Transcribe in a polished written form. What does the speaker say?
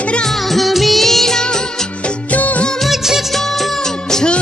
राह में ना तू मुझको।